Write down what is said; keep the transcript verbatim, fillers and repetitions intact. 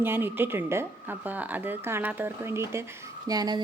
ഞാൻ ഇട്ടിട്ടുണ്ട്. അപ്പോൾ അത് കാണാത്തവർക്ക് വേണ്ടിയിട്ട് ഞാനത്.